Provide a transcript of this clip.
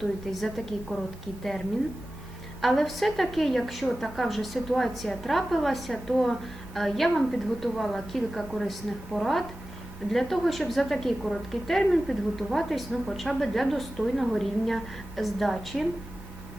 Готуєтесь за такий короткий термін. Але все-таки, якщо така вже ситуація трапилася, то я вам підготувала кілька корисних порад для того, щоб за такий короткий термін підготуватись, ну, хоча б для достойного рівня здачі.